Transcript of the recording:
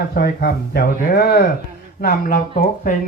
ซอยค้ำเจ้าเด้อ น้ำเหล้าตกใส่